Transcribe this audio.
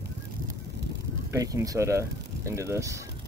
Baking soda into this.